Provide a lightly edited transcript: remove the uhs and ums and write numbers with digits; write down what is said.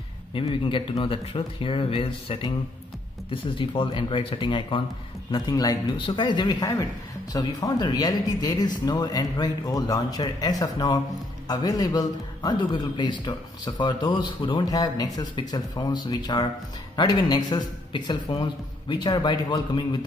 Maybe we can get to know the truth here with setting. This is default Android setting icon, nothing like blue. So guys, there we have it. So we found the reality, there is no Android O launcher as of now available on the Google Play Store. So for those who don't have Nexus Pixel phones, which are not even Nexus Pixel phones, which are by default coming with